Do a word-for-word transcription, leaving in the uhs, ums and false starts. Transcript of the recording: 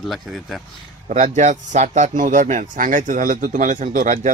लक्षात घ्यायचं. राज्यात सात आठ नऊ दरम्यान सांगायचं झालं तर तुम्हाला सांगतो, राज्यात.